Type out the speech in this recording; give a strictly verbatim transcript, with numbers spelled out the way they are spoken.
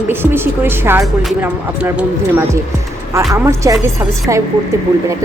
বেশি বেশি করে শেয়ার করে দিবেন আপনার বন্ধুদের মাঝে। আর আমার চ্যানেলটি সাবস্ক্রাইব করতে ভুলবেন। একটা।